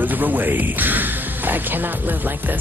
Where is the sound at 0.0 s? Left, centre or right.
Right.